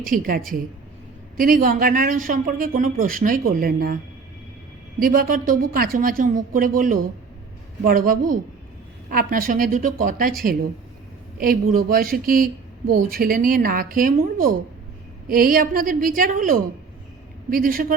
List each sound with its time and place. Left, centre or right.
0.0 s speech: right
4.9 s speech: right
11.3 s speech: right